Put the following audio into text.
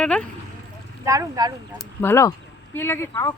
দারুণ দারুণ দারুণ। ভালো। কি লাগে খাও।